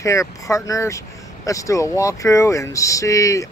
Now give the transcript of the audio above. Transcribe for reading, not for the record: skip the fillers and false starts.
Care Partners. Let's do a walkthrough and see.